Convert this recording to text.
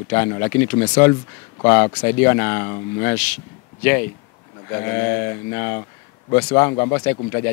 Mkutano, lakini tumesolve kwa kusaidiwa na Mwesh J na bosi wangu ambao sitaki kumtaja.